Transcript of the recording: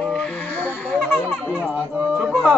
Super.